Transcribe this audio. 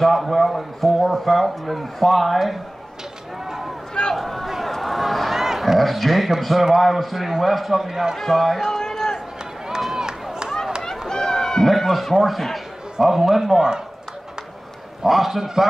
Otwell in 4, Fountain in 5. That's Jacobson of Iowa City West on the outside. Nicholas Gorsuch of Linn-Mar. Austin Fountain.